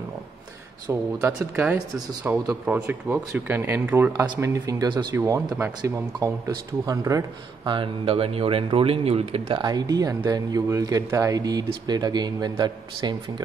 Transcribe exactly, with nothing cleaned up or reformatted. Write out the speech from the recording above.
So that's it guys, this is how the project works. You can enroll as many fingers as you want. The maximum count is two hundred, and when you're enrolling you will get the I D, and then you will get the I D displayed again when that same finger.